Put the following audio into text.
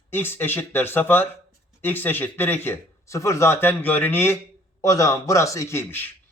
X eşittir 0, x eşittir 2. 0 zaten görünüyor. O zaman burası 2'ymiş.